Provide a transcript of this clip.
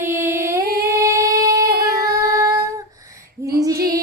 இஞ்சி.